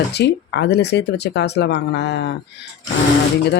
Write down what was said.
வச்சு அதில் சேர்த்து வச்ச காசில் வாங்கின ரிங்கு தான்.